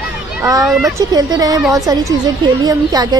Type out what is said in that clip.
बच्चे खेलते रहे, बहुत सारी चीज़ें खेली। हम क्या क्या।